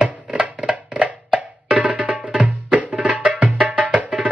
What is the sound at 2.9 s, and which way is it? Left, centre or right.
Music, right.